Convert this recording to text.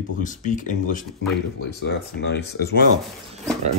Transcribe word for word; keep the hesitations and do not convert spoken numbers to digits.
People who speak English natively, so that's nice as well. All right.